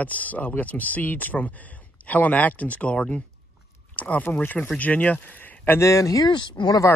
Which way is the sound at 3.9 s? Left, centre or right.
Left.